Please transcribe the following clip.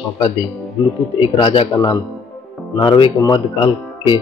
सौंपा दी। ब्लूटूथ एक राजा का नाम था। नॉर्वे के मध्यकाल के।